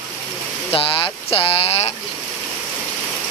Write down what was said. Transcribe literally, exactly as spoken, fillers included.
Caca.